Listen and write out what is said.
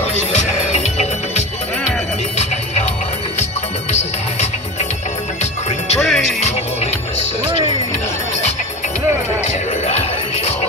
The midnight hour is close at hand. Creatures crawl in search of blood to terrorize your